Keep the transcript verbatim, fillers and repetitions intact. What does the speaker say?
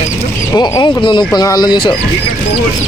Oo, oh, kung anong pangalan niya sa...